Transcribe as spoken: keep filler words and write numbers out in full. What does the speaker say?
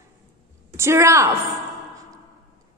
Giraffe.